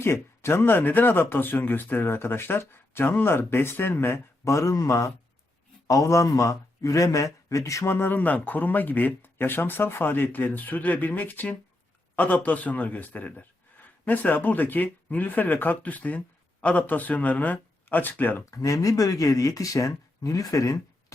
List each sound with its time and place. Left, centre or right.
0.0 s a man's voice: left
18.5 s speech: left